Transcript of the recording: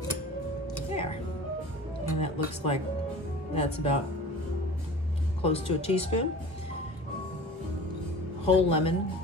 There. And that looks like that's about close to a teaspoon. Whole lemon.